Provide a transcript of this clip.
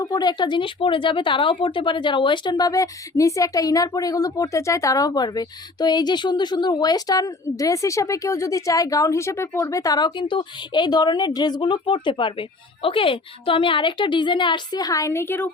উপরে একটা জিনিস পরে যাবে তারাও পরতে পারে, যারা ওয়েস্টার্নভাবে নিচে একটা ইনার পরে এগুলো পরতে চায় তারাও পারবে। তো এই যে সুন্দর সুন্দর ওয়েস্টার্ন ড্রেস হিসাবে কেউ যদি চায় গাউন হিসেবে পরবে, তারাও কিন্তু এই ধরনের ড্রেসগুলো পরতে পারবে। ওকে, তো আমি আরেকটা ডিজাইনে আসছি হাইনেকের।